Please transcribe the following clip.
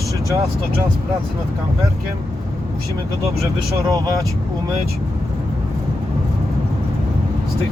Czas to czas pracy nad kamperkiem. Musimy go dobrze wyszorować, umyć. Z tych